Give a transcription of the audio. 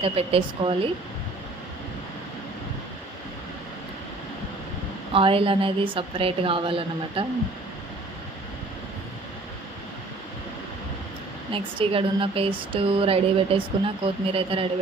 పెట్టేసుకోవాలి. ఆయిల్ అనేది సపరేట్ కావాలన్నమాట. నెక్స్ట్ ఇక్కడ ఉన్న పేస్ట్ రెడీ పెట్టేసుకున్న, కొత్తిమీర అయితే రెడీ.